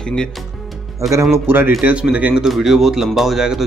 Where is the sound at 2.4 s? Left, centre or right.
Centre.